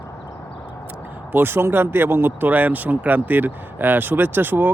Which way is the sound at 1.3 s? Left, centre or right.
Right.